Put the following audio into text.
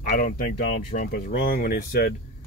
I don't think Donald Trump was wrong when he said